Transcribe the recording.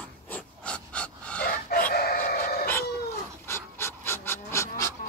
(no speech)